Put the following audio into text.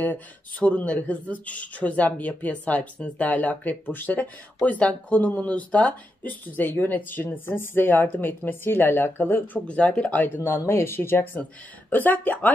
Sorunları hızlı çözen bir yapıya sahipsiniz değerli akrep burçları. O yüzden konumunuzda üst düzey yöneticinizin size yardım etmesiyle alakalı çok güzel bir aydınlanma yaşayacaksınız. Özellikle